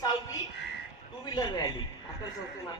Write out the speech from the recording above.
6वी two wheeler rally Bhaker संस्थेमार्फत.